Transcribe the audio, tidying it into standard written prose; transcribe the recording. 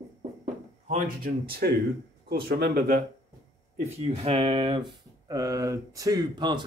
Hydrogen 2, of course, remember that if you have two